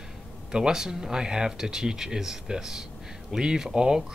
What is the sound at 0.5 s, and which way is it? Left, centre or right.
Speech, centre.